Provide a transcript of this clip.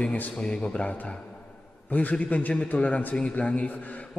Swojego brata. Bo jeżeli będziemy tolerancyjni dla nich,